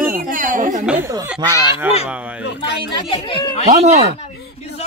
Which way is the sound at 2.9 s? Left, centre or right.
Centre.